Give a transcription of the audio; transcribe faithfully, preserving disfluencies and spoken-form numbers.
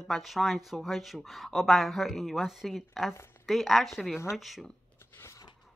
By trying to hurt you or by hurting you. I see, I, they actually hurt you.